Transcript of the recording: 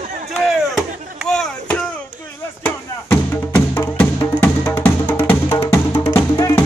2, 1, 2, 3, let's go now.